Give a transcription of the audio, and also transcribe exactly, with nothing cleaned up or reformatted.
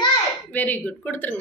Very good, கொடுத்துருங்க.